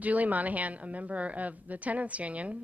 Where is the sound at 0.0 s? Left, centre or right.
Right.